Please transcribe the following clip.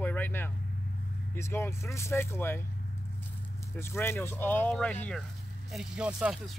Right now. He's going through Snakaway. There's granules all right here. And he can go inside this.